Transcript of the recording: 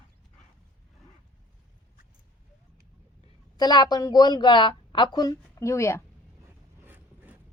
चला आपण गोल गळा आखून घेऊया.